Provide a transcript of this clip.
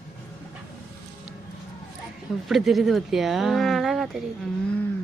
எப்படி தெரியுது பத்தியா? அழகா தெரியுது. ம்.